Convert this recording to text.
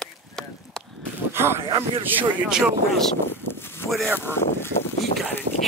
Hi, I'm here to show you Joe with his whatever. He got an